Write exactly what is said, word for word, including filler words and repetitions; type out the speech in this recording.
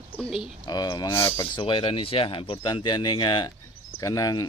Uni. Oh, mga pagsuway ra ni siya. Importante ani nga kanang.